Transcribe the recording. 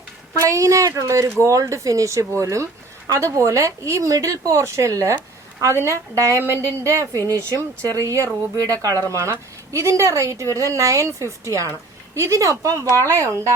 Plain ആയിട്ടുള്ള ഒരു gold finish പോലും, അതുപോലെ ഈ മിഡിൽ പോർഷനിൽ അതിന് ഡയമണ്ടിന്റെ ഫിനിഷും ചെറിയ റൂബിയുടെ കളറുമാണ്. ഇതിന്റെ റേറ്റ് വരുന്നത് 950 ആണ്. ഇതിനൊപ്പം വളയുണ്ട്.